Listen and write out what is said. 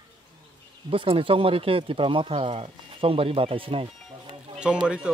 Bwskangni chongmari khe Tipra Motha chongbari batai sinai. Chongmari to.